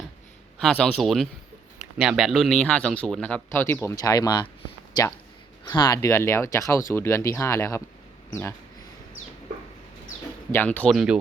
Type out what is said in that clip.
520 เนี่ยแบตรุ่นนี้ 520 นะครับ เท่าที่ผมใช้มาจะ 5 เดือนแล้วจะเข้าสู่เดือนที่ 5 แล้วครับนะ ยังทนอยู่